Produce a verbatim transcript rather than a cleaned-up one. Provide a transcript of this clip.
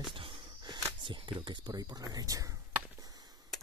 Esto. Sí, creo que es por ahí por la derecha.